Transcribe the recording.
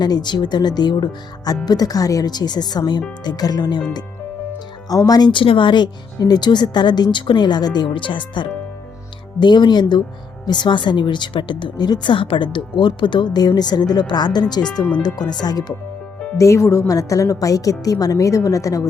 నీ జీవితంలో దేవుడు అద్భుత కార్యాలు చేసే సమయం దగ్గరలోనే ఉంది. అవమానించిన వారే నిన్ను చూసి తల దించుకునేలాగా దేవుడు చేస్తారు. దేవుని యందు విశ్వాసాన్ని విడిచిపెట్టద్దు, నిరుత్సాహపడద్దు. ఓర్పుతో దేవుని సన్నిధిలో ప్రార్థన చేస్తూ ముందు కొనసాగిపో. దేవుడు మన తలను పైకెత్తి మన మీద ఉన్న తన